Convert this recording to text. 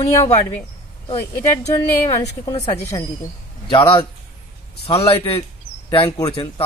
অ্যামোনিয়াও বাড়বে। তো এটার জন্যে মানুষকে কোনো সাজেশন দিন। যারা সানলাইটে ট্যাঙ্ক করেছেন।